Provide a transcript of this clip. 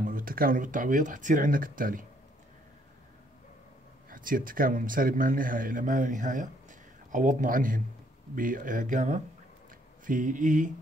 والتكامل بالتعويض حتصير عندنا كالتالي، حتصير تكامل من سالب ما لا نهاية إلى ما لا نهاية، عوضنا عنهن بجاما في e.